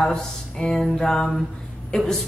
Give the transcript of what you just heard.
House, and it was